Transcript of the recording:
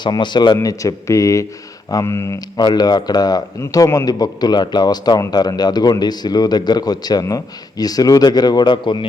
సమస్యలన్నీ చెప్పి వాళ్ళు అక్కడ ఎంతోమంది భక్తులు అట్లా వస్తూ ఉంటారండి. అదిగోండి సిలువ దగ్గరకు వచ్చాను. ఈ సిలువ దగ్గర కూడా కొన్ని.